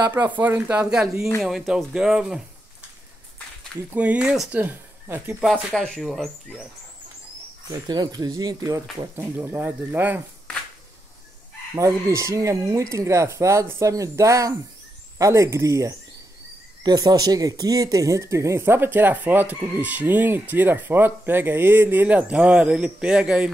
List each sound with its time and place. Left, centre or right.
0.4 s speech: right
1.4 s speech: centre
3.9 s speech: centre
4.6 s speech: right
5.8 s speech: centre
7.7 s speech: right
9.1 s speech: right
11.7 s speech: right
16.8 s speech: right; by 23.5 s centre